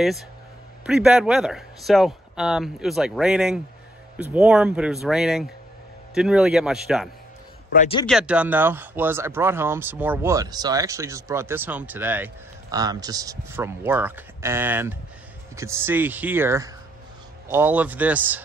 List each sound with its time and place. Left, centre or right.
0.8 s speech: centre
7.7 s a man's voice: left
8.1 s speech: centre